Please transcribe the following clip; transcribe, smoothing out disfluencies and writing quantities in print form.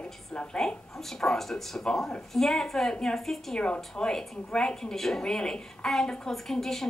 Which is lovely. I'm surprised it survived. Yeah, for, you know, a 50-year-old toy, it's in great condition, really. And of course, condition.